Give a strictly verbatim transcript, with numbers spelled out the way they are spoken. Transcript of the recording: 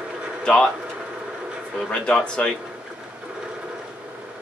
Dot for the red dot sight.